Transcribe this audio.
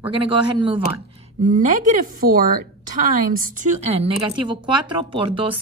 We're going to go ahead and move on. Negative 4 times 2n, negativo 4 por 2.